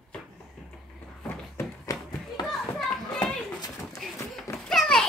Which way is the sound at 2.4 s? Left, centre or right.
Left.